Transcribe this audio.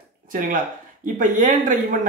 சரிங்களா? இப்போ ஏன்ற ஈவெண்ட்.